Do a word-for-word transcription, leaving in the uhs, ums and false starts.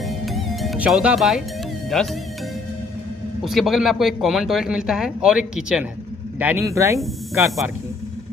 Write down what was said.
चौदह बाय दस। उसके बगल में आपको एक कॉमन टॉयलेट मिलता है और एक किचन है, dining, drawing, car parking.